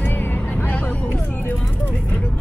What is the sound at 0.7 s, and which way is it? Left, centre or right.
Speech, left.